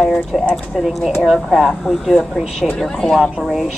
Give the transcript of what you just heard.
Prior to exiting the aircraft. We do appreciate your cooperation.